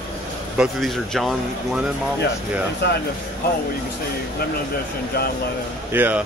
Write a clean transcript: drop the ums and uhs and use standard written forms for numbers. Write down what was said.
Both of these are John Lennon models? Yeah. Inside the hall where you can see limited edition John Lennon. Yeah.